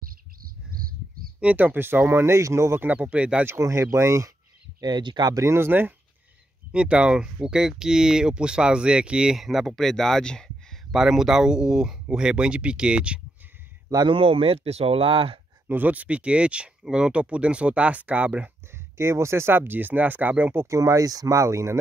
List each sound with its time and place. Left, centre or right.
1.4 s speech: right
2.8 s speech: right
3.4 s speech: right
4.7 s speech: right
5.5 s speech: right
6.7 s speech: centre
10.9 s speech: centre
13.9 s a man's voice: right
15.7 s speech: right
18.7 s speech: right
20.7 s speech: right